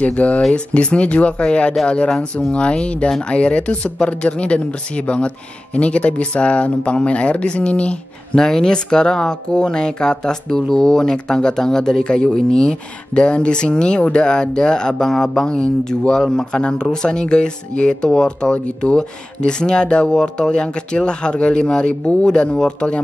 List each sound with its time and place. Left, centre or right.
0.0 s speech: left
8.4 s speech: centre